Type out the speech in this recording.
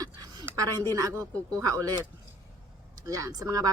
Para hindi na ako kukuha ulit. Ayan, sa mga